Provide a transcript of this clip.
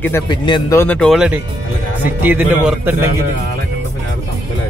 പിന്നെ എന്തോന്ന് ടോളടി സിറ്റി ഇതിന്റെ പുറത്തുണ്ടെങ്കിൽ. ആളെ കണ്ടപ്പോ ഞാൻ.